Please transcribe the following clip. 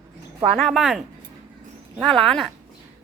ฝาหน้าบ้าน หน้าร้านอะ